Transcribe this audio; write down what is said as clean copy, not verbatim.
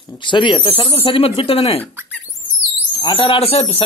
ಸರಿ ಅತ್ತ ಸರ್ದ್ರ ಸರಿ ಮತ್ತೆ ಬಿಟ್ಟದನೆ ಆಟ ಆಡಸ.